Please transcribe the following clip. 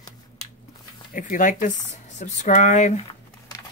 If you like this, subscribe.